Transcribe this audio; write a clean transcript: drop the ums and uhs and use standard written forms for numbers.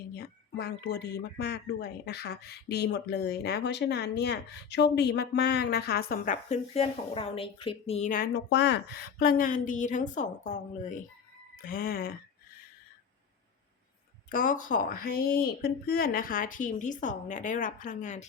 อย่างเงี้ยวางตัวดีมากๆด้วยนะคะ ดีหมดเลยนะ เพราะฉะนั้นเนี่ยโชคดีมากๆนะคะสำหรับเพื่อนๆของเราในคลิปนี้นะนกว่าพลังงานดีทั้งสองกองเลย ก็ขอให้เพื่อนๆนะคะ ทีมที่2เนี่ยได้รับพลังงาน